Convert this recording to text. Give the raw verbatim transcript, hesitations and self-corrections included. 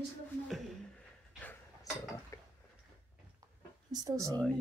So look. You can still see Oh,